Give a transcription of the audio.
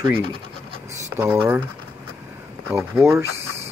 Tree, a star, a horse.